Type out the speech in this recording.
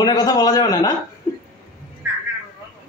মনের কথা বলা যাবে না, না?